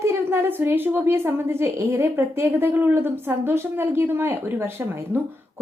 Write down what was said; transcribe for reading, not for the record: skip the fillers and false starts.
2024 സുരേഷ് ഗോപിയെ സംബന്ധിച്ച് ഏറെ പ്രത്യേകതകളുള്ളതും സന്തോഷം നൽകിയതുമായ ഒരു വർഷമായിരുന്നു.